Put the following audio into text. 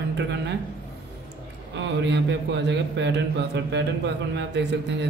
Enter करना है और यहाँ पे आपको आ जाएगा pattern password. Pattern password में आप देख सकते हैं।